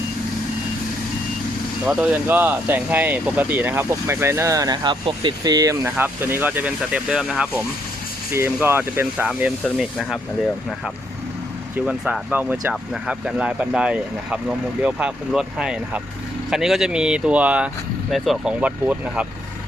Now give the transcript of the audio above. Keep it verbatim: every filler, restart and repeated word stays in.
แต่ว่าตัวอื่นก็แต่งให้ปกตินะครับ พวกแม็กไลเนอร์นะครับ พวกติดฟิล์มนะครับ ตัวนี้ก็จะเป็นสเต็ปเดิมนะครับผม ฟิล์มก็จะเป็น สาม เอ็ม เซรามิกนะครับเหมือนเดิมนะครับ คิ้วกันศาสตร์เบ้ามือจับนะครับ กันลายบันไดนะครับนวมมุมเบี้ยวผ้าคลุมรถให้นะครับ คันนี้ก็จะมีตัวในส่วนของวัดบูธนะครับ